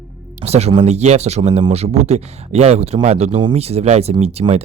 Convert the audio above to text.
Все, що в мене є, все, що в мене може бути. Я його тримаю до одному місці, з'являється мій тімейт.